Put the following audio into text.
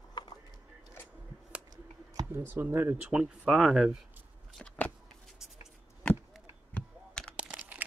Nice one there to 25.